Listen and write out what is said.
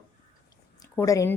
கூட 2.